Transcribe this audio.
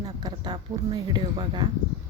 न करता पूर्ण व्हिडिओ बघा.